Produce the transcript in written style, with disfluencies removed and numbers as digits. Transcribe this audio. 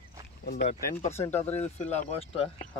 ಒಂದು 10% ಆದರೆ ಇದು ಫಿಲ್ ಆಗುವಷ್ಟು.